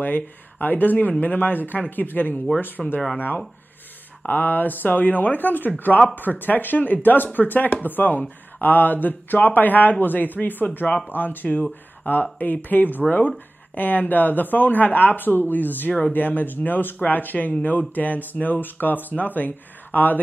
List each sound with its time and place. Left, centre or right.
0.0 s speech: left
2.8 s speech: centre
4.3 s speech: left